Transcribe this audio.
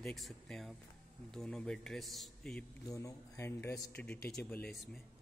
देख सकते हैं आप, दोनों बेड रेस्ट, ये दोनों hand rest detachable है इसमें।